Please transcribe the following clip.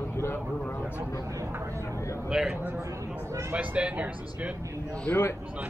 Get up, move around. Larry, if I stand here, is this good? Do it. It's not.